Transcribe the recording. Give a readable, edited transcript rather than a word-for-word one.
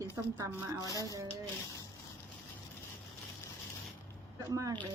กินส้มตำมาเอาได้เลย เยอะมากเลย